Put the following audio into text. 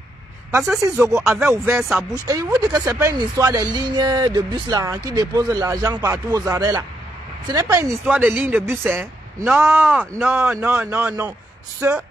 Parce que si Zogo avait ouvert sa bouche, et il vous dit que ce n'est pas une histoire de ligne de bus là, hein, qui dépose l'argent partout aux arrêts là. Ce n'est pas une histoire de ligne de bus, hein. Non, non, non, non, non. Ce